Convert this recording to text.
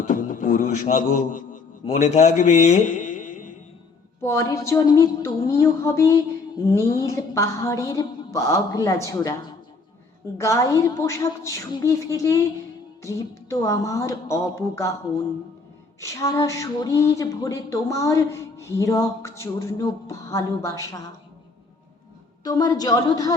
নতুন পুরুষ হব, মনে থাকবে? পরের জন্মে তুমিও হবে নীল পাহাড়ের পাগলা ঝোড়া, গায়ের পোশাক ছুঁড়ে ফেলে তৃপ্ত আমার অবগাহন, সারা শরীর ভরে তোমার হীরক চূর্ণ ভালোবাসা, তোমার জলধার।